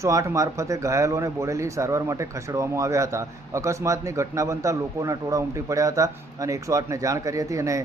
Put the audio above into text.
108 મારફતે ઘાયલોને બોડેલી સારવાર માટે ખસેડવામાં આવ્યા હતા. અકસ્માતની ઘટના બનતા લોકોના ટોળા ઉમટી પડ્યા હતા અને 108ને જાણ કરી હતી અને.